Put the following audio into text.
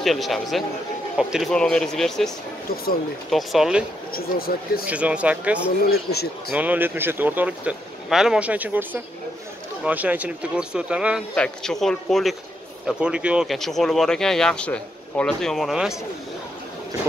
Kelishamiz. Xo'p, telefon nomeringizni bersangiz. 90lik. 90lik. 318. 318. 0077. 0077. O'rtoqlar, bitta. Mayli, mashina ichini ko'rsa. Mashina ichini bitta ko'rsatib o'taman. Так, чехол, полик. Полик yo'q ekan, чехол i bor ekan, yaxshi. Holati yomon emas.